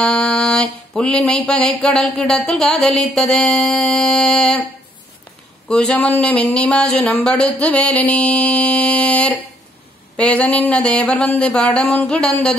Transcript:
புல்லின் மெய்ப்பகை கடல் கிடத்தில் காதலித்தது. குஷமுன்னு மின்னி மாசு நம்படுத்து வேலு நீர் பேச நின்ன தேவர் வந்து பாடமுன் கிடந்தது.